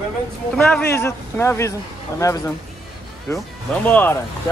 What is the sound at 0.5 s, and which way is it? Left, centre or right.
Speech, centre.